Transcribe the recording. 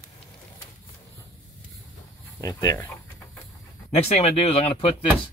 Right there. Next thing I'm going to do is I'm going to put this